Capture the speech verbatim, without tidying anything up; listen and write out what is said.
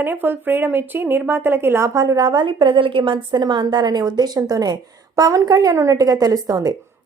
Full freedom ఇచ్చి నిర్మాతలకి లాభాలు రావాలి, ప్రజలకి మంచి సినిమా అందాలనే ఉద్దేశంతోనే పవన్ కళ్యాణ్ ఉన్నట్టుగా తెలుస్తోంది.